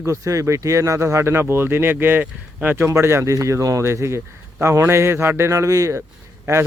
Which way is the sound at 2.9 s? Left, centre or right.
Right.